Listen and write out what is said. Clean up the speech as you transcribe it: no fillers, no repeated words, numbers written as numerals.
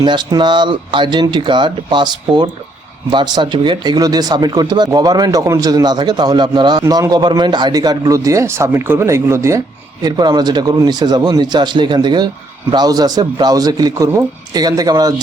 National identity card, passport, birth certificate এগুলো দিয়ে submit করতে পারেন। গভর্নমেন্ট ডকুমেন্ট যদি না থাকে তাহলে আপনারা non government ID কার্ডগুলো দিয়ে সাবমিট করবেন, এইগুলো দিয়ে। এরপর আমরা যেটা করবো, নিচে যাব। নিচে আসলে এখান থেকে ব্রাউজ আছে, ব্রাউজে ক্লিক করব। এখান থেকে আমরা